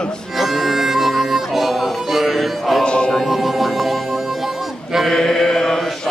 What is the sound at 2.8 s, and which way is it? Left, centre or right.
Music, left.